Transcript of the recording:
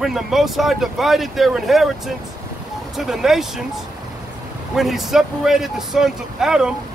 When the Most High divided their inheritance to the nations, when he separated the sons of Adam.